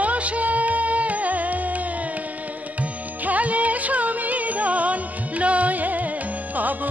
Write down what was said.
সে খেলে সমীরণ লয়ে কব।